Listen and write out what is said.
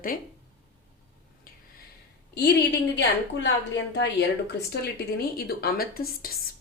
ಈ ರೀಡಿಂಗ್ಗೆ ಅನುಕೂಲ ಆಗಲಿ ಅಂತ ಎರಡು ಕ್ರಿಸ್ಟಲ್ ಇಟ್ಟಿದ್ದೀನಿ. ಇದು ಅಮೆಥಿಸ್ಟ್.